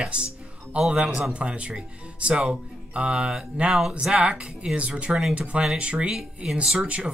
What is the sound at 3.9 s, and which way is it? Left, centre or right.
Speech, centre.